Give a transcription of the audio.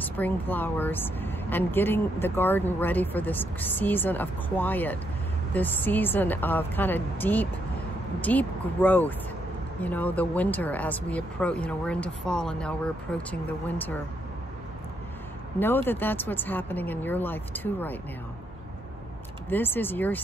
Spring flowers and getting the garden ready for this season of quiet, this season of kind of deep, deep growth. You know, the winter as we approach, you know, we're into fall and now we're approaching the winter. Know that that's what's happening in your life too right now. This is your